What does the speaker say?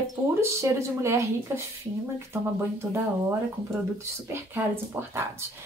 É puro cheiro de mulher rica, fina, que toma banho toda hora, com produtos super caros importados.